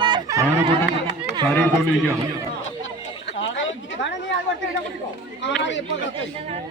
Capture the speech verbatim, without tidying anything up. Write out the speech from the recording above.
പ്രധാനപ്പെട്ട സാരി എടുത്തുകൊണ്ടിരിക്കുകയാണ്.